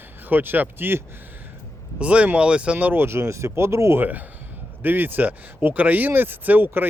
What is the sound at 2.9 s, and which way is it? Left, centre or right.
Speech, right.